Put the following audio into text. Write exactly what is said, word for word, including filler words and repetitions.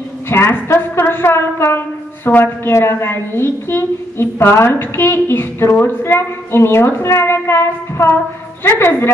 Ciasto z kruszonką, słodkie rogaliki i pączki, i strucle, i miód na lekarstwo, żeby